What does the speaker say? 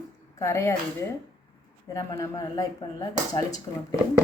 கரையாது இது. இதை நம்ம நல்லா இப்போ நல்லா சளிச்சுக்கிறோம். அப்படி.